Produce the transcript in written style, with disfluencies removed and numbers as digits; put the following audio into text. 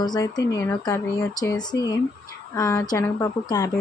రోజైతే నేను కర్రీ వచ్చేసి శనగపప్పు క్యాబేజ్.